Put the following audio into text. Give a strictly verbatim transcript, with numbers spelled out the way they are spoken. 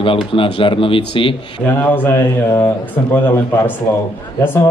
Tu v Žarnovici. Ja naozaj uh, chcem povedať len pár slov. Ja som